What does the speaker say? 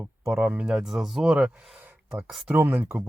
Пора міняти зазори. Так, стрьомненько.